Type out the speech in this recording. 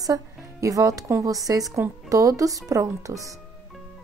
E volto com vocês com todos prontos.